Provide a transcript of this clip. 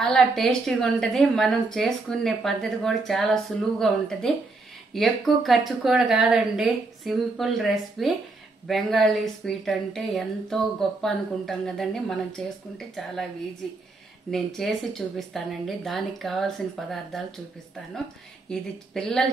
చాలా టేస్టీగా ఉంటుంది. మనం చేసుకునే పద్ధతి కూడా చాలా సులువుగా ఉంటుంది. ఎక్కువ ఖర్చు కూడా కాదండి. Simple recipe. Bengali sweet అంటే ఎంతో గొప్ప అనుకుంటాం కదండి, మనం చేసుకుంటే చాలా ఈజీ. నేను చేసి చూపిస్తానండి. దానికి కావాల్సిన పదార్థాలు చూపిస్తాను. ఇది పిల్లలు.